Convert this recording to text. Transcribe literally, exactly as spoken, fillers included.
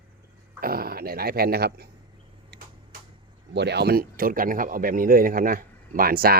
อ่าได้หลายแผ่นนะครับ บ่ได้เอามันชดกันนะครับ เอาแบบนี้เลยนะครับนะบานซา